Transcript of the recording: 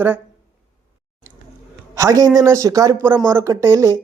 ಹಾಗೆ ಇಂದಿನ ಶಿಕಾರಿಪುರ ಮಾರುಕಟ್ಟೆಯಲ್ಲಿ.